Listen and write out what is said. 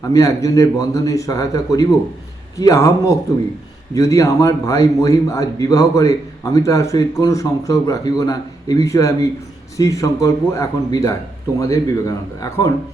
আমি একজনের বন্ধনের সহায়তা করিব? কি আহাম্মক তুমি! যদি আমার ভাই মহিম আজ বিবাহ করে, আমি তার সহিত কোনো সংসর্গ রাখিব না। এ বিষয়ে আমি স্থির সংকল্প। এখন বিদায়। তোমাদের বিবেকানন্দ। এখন।